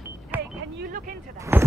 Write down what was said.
Hey, can you look into that?